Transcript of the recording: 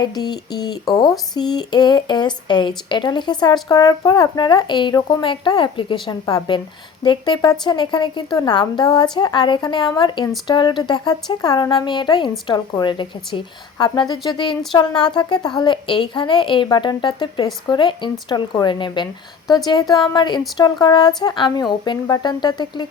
VIDEOCASH এটা লিখে search করার পর আপনারা এইরকম একটা অ্যাপ্লিকেশন পাবেন। দেখতেই পাচ্ছেন এখানে কিন্তু নাম দেওয়া আছে, আর এখানে আমার ইনস্টলড দেখাচ্ছে, কারণ আমি এটা ইনস্টল করে রেখেছি। আপনাদের যদি ইনস্টল না থাকে তাহলে এইখানে এই বাটনটাতে প্রেস করে ইনস্টল করে নেবেন। তো যেহেতু আমার ইনস্টল করা আছে, আমি ওপেন বাটনটাতে ক্লিক